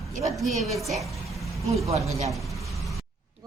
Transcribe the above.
এবার ধুয়ে বেছে মূল পর্বে যাব।